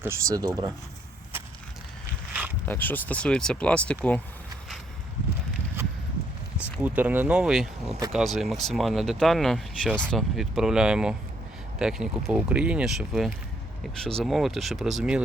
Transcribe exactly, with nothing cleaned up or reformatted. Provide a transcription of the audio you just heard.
Також все добре. Так, що стосується пластику, скутер не новий, але показую максимально детально. Часто відправляємо техніку по Україні, щоб ви, якщо замовите, щоб розуміли.